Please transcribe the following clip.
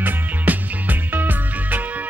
(no speech)